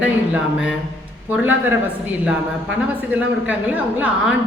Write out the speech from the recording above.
இல்லாமல், பொருளாதார வசதி இல்லாமல், பண வசதி இல்லாமல் இருக்காங்களே, அவங்கள.